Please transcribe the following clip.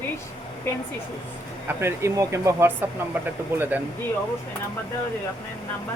Fancy shoes. আপনার imo কিংবা WhatsApp নাম্বারটা একটু বলে দেন। জি অবশ্যই নাম্বার দেওয়া যাবে। আপনার নাম্বার।